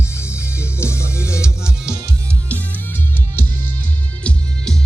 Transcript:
เตรียมตัวตอนนี้เลยเจ้าภาพขอ